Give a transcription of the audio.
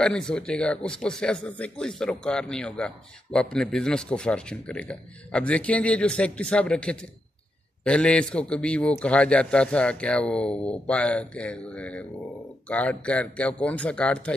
नहीं सोचेगा, उसको सियासत से कोई सरोकार नहीं होगा, वो अपने बिजनेस को फ्लरिशिंग करेगा। अब देखें ये जो सेक्रेटरी साहब रखे थे, पहले इसको कभी वो कहा जाता था क्या वो कार्ड का क्या कौन सा कार्ड था?